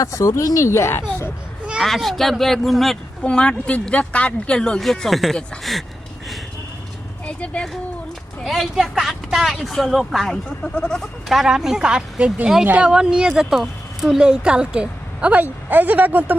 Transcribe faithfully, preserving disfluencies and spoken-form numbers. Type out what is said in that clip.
ছুরি নিয়ে আসে, আজকে বেগুনের পোঙার দিক দিয়ে কাটকে লইয়ে চলতে যায়। এই যে বেগুন, এই যে কাটটা চলো কাই, তার আমি কাটতে দিই। এইটা ও নিয়ে যেত তুলেই কালকে। ও ভাই, এই যে বেগুন তুমি।